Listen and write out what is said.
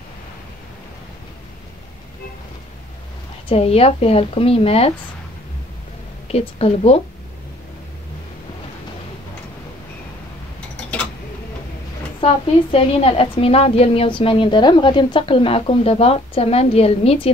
حتى هي فيها الكميمات كيتقلبوا. صافي سالينا الاثمنه ديال 180 درهم. غادي ننتقل معكم دابا الثمن ديال 200.